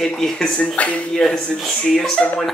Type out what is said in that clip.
Tibias and fibulas and see if someone